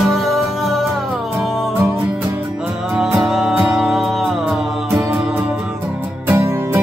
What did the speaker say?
Oh.